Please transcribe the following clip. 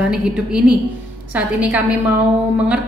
Hidup ini. Saat ini kami mau mengerti.